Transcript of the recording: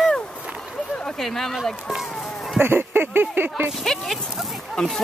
Okay, now my legs. Kick it.